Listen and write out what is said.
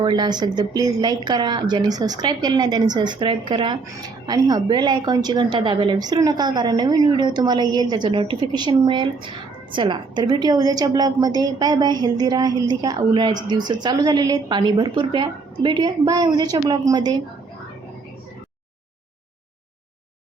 आवडला असेल तर प्लीज लाईक करा. ज्यांनी सबस्क्राईब केलं नाही त्यांनी सबस्क्राईब करा आणि हा बेल आयकॉनची घंटा दाबायला विसरू नका, कारण नवीन व्हिडिओ तुम्हाला येईल, त्याचं नोटिफिकेशन मिळेल. चला तर भेटूया उद्याच्या ब्लॉगमध्ये. Bye bye. Healthy राहा, हेल्दी का. उन्हाळ्याचे दिवस चालू झालेले आहेत, पाणी भरपूर प्या. भेटूया, बाय, उद्याच्या ब्लॉगमध्ये.